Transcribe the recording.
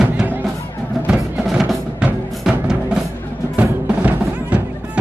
(no speech)